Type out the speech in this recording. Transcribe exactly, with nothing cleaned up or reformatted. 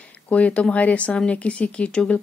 कोई तुम्हारे सामने किसी की चुगल।